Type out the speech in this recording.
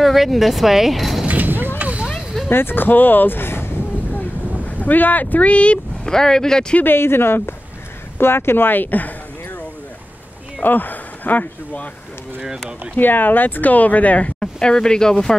Ridden this way. It's cold. We got three, all right, we got two bays and a black and white. Here, over there. Oh, we should walk over there though. Yeah, let's go over there. Everybody go before.